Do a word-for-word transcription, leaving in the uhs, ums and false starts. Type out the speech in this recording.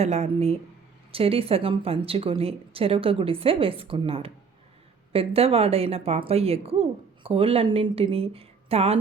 స్థలాన్ని చెరి సగం పంచుకుని చెరొక గుడిసె వేసుకున్నారు. పెద్దవాడైన పాపయ్యకు కోళ్ళన్నింటినీ తాను.